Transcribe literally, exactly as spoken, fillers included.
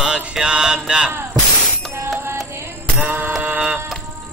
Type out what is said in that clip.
Shyamna.